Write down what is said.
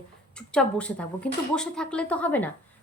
চুপচাপ বসে থাকবো। কিন্তু বসে থাকলে তো হবে না।